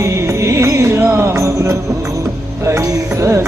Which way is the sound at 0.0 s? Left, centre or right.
Right.